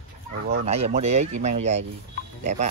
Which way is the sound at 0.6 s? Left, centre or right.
Centre.